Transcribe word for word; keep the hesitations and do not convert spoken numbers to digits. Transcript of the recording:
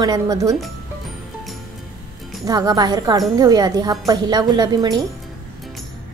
मण्यांमधून धागा बाहेर काढून घेऊया. आधी हा पहिला गुलाबी मणी.